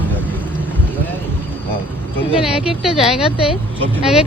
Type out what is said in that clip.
এখানে এক একটা জায়গাতে এক।